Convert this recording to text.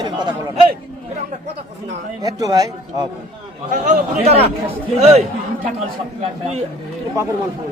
কথা বলো না। একটু ভাই। বাপের মানুষ।